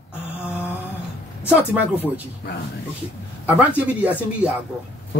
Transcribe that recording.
Ah, sɛ ɔte microphone akyi. Okay. Aberanteɛ bi de asɛm bi yɛ agorɔ.